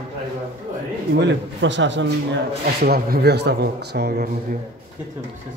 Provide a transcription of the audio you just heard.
मैले प्रशासन या अस्पतालको व्यवस्थापकसँग गर्नु थियो। के थियो विशेष?